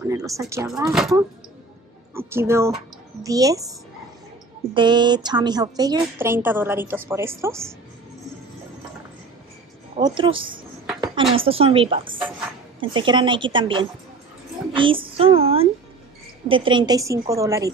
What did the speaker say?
Ponerlos aquí abajo. Aquí veo 10 de Tommy Hilfiger, 30 dolaritos por estos. Otros, ah no, estos son Reeboks. Pensé que eran Nike también. Y son de 35 dolaritos.